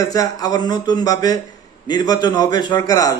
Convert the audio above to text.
গেছে, আবার নতুন ভাবে নির্বাচন হবে, সরকার আসবে।